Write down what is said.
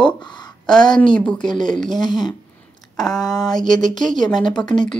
नींबू के ले लिए हैं। ये देखिए, ये मैंने पकने के